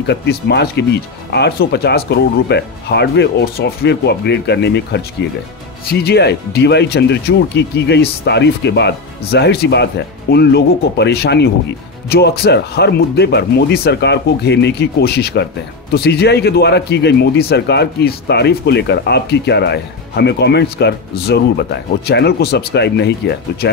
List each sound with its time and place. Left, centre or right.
0.0 s a man's voice: left